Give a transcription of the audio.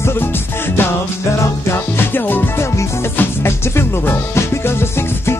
Salutes. Dum, da, dum, dum. Your whole family and suits at your funeral because you're 6 feet.